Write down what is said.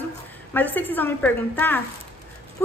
Mas eu sei que vocês vão me perguntar.